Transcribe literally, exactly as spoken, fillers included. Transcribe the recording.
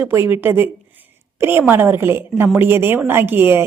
போய்விட்டது. பிரியமானவர்களே, நம்முடைய தேவனாகிய